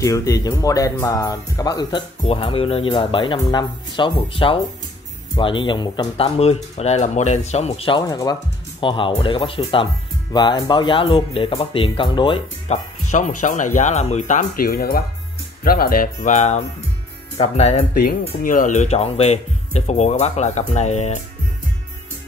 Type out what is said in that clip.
Triệu thì những model mà các bác yêu thích của hãng Pioneer như là 755, 616 và những dòng 180. Và đây là model 616 nha các bác, hoa hậu để các bác sưu tầm. Và em báo giá luôn để các bác tiện cân đối. Cặp 616 này giá là 18 triệu nha các bác, rất là đẹp. Và cặp này em tuyển cũng như là lựa chọn về để phục vụ các bác là cặp này.